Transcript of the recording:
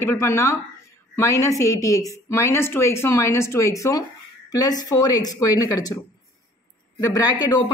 பண்ணால் minus 8x, minus 2 எக்ஸும் minus two எக்ஸும் plus four X ஸ்கொயர்னு கிடச்சிரும். இந்த ப்ராக்கெட் ஓப்பன்.